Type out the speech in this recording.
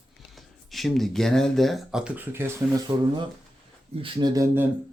Şimdi genelde atık su kesmeme sorunu 3 nedenden.